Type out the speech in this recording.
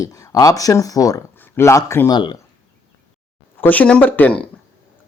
Option 4 lacrimal. Question number 10.